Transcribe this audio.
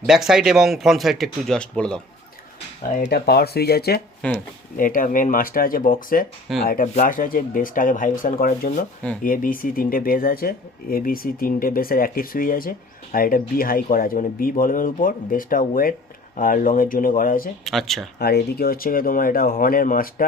Back side এবং front সাইডটা একটু জাস্ট বলে দাও। আর এটা পাওয়ার সুইচ আছে। এটা মেন মাস্টার আছে বক্সে, আর এটা ব্লাস্ট আছে বেসটাকে ভাইব্রেশন করার জন্য। ABC তিনটে বেস আছে, ABC তিনটে বেসের অ্যাক্টিভ সুইচ আছে। আর এটা বি হাই করা আছে, মানে বি ভলিউমের উপর বেসটা ওয়েট আর লংয়ের জন্য করা আছে। আর এদিকে হচ্ছে গিয়ে তোমার এটা হর্নের মাস্টার।